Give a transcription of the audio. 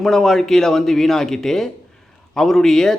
திருமண வாழ்க்கையில் வந்து வீணாக்கிட்டு அவருடைய